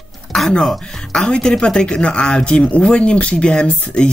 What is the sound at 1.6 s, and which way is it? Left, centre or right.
Speech, centre.